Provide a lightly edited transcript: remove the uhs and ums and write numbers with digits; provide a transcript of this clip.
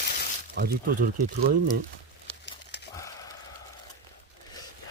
아직도 저렇게 들어가 있네.